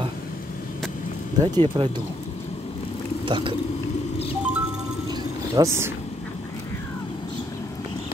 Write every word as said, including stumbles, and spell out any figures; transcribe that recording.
Дайте я пройду. Так. Раз.